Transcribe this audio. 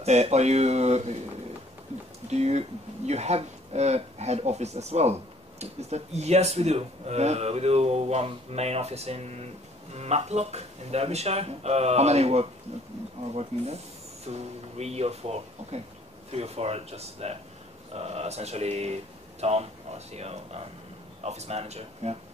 Do you have a head office as well? Is that? Yes, we do. Yeah. We do one main office in Matlock in Derbyshire. Yeah. How many are working there? 3 or 4. Okay. 3 or 4 are just there. Essentially, Tom, our CEO, and office manager. Yeah.